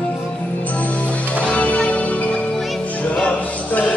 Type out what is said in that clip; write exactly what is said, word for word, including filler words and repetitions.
Just.